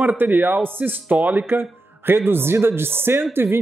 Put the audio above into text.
Arterial sistólica reduzida de 120